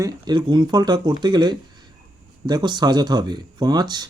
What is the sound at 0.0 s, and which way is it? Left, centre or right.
Speech, centre.